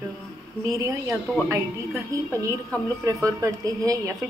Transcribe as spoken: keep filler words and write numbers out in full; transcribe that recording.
मेरे यहाँ या तो I D का ही पनीर हम लोग प्रेफर करते हैं या फिर।